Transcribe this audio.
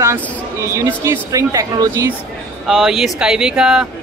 यूनिस्की string technologies, ये skyway का।